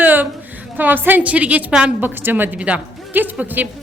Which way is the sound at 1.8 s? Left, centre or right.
Right.